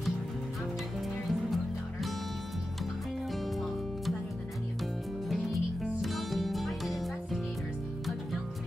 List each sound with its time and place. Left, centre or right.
1.2 s music: centre
3.4 s music: centre
5.3 s music: centre